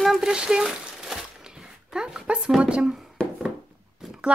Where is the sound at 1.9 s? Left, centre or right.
Right.